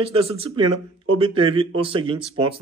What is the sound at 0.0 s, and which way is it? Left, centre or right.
Speech, centre.